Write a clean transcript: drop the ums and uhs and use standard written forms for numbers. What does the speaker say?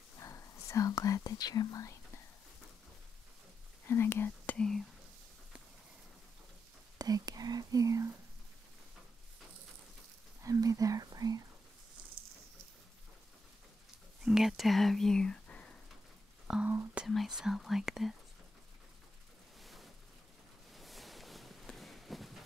So glad that you're mine. And I get to take care of you and be there for you. And get to have you all to myself like this.